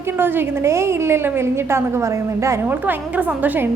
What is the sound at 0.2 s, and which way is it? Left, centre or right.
A woman's voice, right.